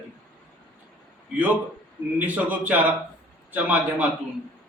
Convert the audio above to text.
योग निसर्गोपचाराच्या माध्यमातून.